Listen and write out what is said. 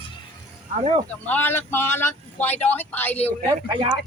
เอาเร็ว มาละ มาละ ควายดองให้ตายเร็ว เร็ว ขยะ